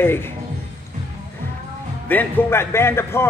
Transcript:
Then pull that band apart.